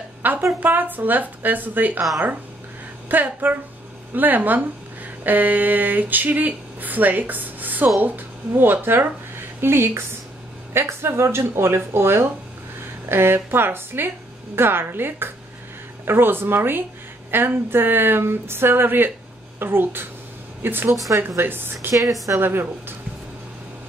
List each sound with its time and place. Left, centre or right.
0.2 s a woman's voice: right
3.1 s a woman's voice: right